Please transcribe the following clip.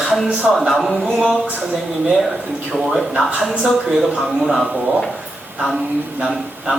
한서 남궁억 선생님의 어떤 교회, 한서 교회도 방문하고.